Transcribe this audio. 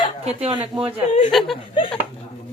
খেতে অনেক মজা।